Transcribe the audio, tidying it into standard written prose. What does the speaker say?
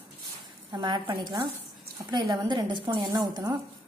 நம்ம ஆட் பண்ணிக்கலாம். அப்புறம் இதில் வந்து 2 ஸ்பூன் எண்ணெய் ஊற்றணும்.